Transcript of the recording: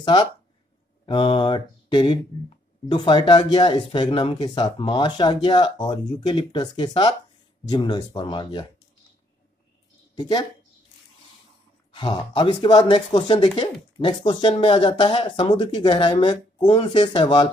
साथ टेरिडोफाइट आ गया, स्फेगनम के साथ माश आ गया और यूकेलिप्टस के साथ जिम्नोस्पर्म आ गया। ठीक है, हाँ, अब इसके बाद नेक्स्ट क्वेश्चन देखिए। नेक्स्ट क्वेश्चन में आ जाता है समुद्र की गहराई में कौन से शैवाल